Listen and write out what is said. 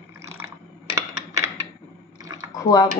খোৱা।